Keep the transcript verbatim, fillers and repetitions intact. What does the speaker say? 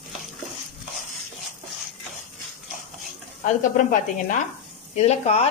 அதுக்கப்புறம் பார்த்தீங்கன்னா இதில் காரம்.